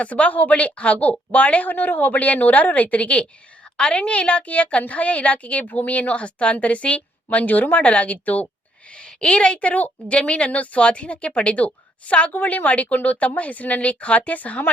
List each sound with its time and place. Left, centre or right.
0.0 s a woman's voice: left
8.9 s a woman's voice: left
12.3 s a woman's voice: left